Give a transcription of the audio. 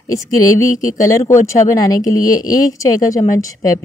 इस ग्रेवी के कलर को अच्छा बनाने के लिए 1 चाय का चम्मच।